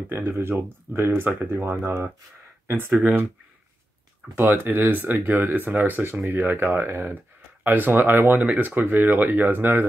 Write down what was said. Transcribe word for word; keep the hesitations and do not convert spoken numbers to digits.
The individual videos like I do on uh, Instagram. But it is a good, it's another social media I got, and I just want, I wanted to make this quick video to let you guys know that.